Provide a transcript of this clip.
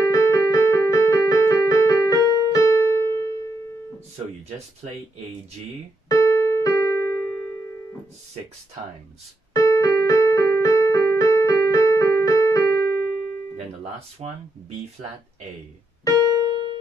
So you just play A, G 6 times. Then the last one, B flat A.